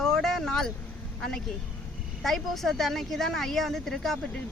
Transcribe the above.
நாள் அன்னைக்கு தைப்பூசத்து அன்னைக்கு தான் ஐயா வந்து திருக்காப்பு.